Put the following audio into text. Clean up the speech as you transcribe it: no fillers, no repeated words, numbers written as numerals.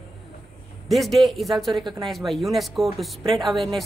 This day is also recognized by UNESCO to spread awareness.